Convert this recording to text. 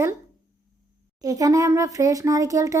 এখানে আমরা ফ্রেশ নারিকেলটা